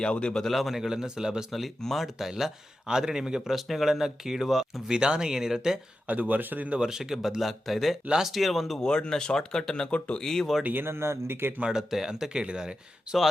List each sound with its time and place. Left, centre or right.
0.0 s speech: left
0.4 s speech: centre
1.8 s speech: centre
2.8 s speech: centre
3.5 s speech: centre
4.9 s speech: right
6.1 s speech: right
6.7 s speech: centre
8.8 s speech: centre
10.6 s speech: right
10.8 s speech: right
11.8 s speech: centre